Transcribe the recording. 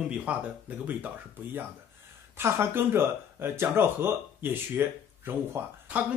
笔画的那个味道是不一样的。他还跟着蒋兆和也学人物画，他跟。